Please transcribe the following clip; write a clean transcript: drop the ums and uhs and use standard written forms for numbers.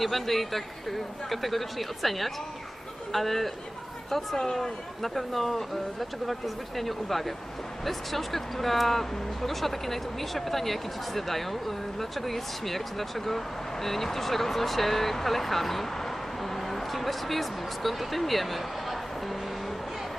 Nie będę jej tak kategorycznie oceniać, ale to, co na pewno, dlaczego warto zwrócić na nią uwagę. To jest książka, która porusza takie najtrudniejsze pytania, jakie dzieci zadają. Dlaczego jest śmierć? Dlaczego niektórzy rodzą się kalekami? Kim właściwie jest Bóg? Skąd o tym wiemy?